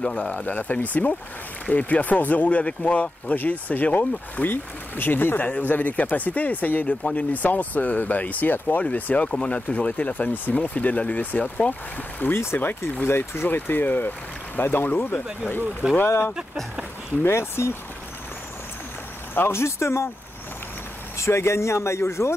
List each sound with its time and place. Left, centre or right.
0.0 s speech: left
5.4 s speech: left
12.2 s speech: left
13.0 s speech: left
13.5 s speech: left
15.8 s speech: centre
17.2 s speech: left
19.3 s a man's voice: left
21.2 s a man's voice: left